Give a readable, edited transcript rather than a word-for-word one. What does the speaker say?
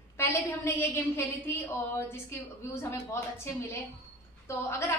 पहले भी हमने ये गेम खेली थी और जिसके व्यूज हमें बहुत अच्छे मिले। तो अगर